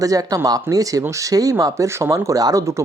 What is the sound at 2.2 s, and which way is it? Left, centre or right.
Speech, right.